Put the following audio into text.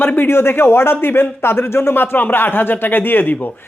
আমার ভিডিও দেখে অর্ডার দিবেন, তাদের জন্য মাত্র আমরা 8,000 টাকা দিয়ে দিব।